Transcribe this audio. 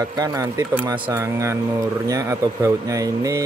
Nanti pemasangan murnya atau bautnya ini.